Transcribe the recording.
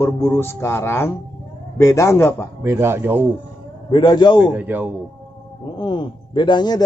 Berburu sekarang beda nggak, Pak? Beda jauh. Beda jauh. Beda jauh. Bedanya.